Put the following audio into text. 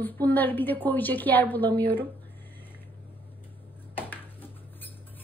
Bunları bir de koyacak yer bulamıyorum.